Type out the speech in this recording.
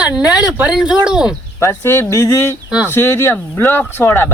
નેળી ભરીને છોડવું. પછી બીજી શેરિયમ બ્લોક સોડા.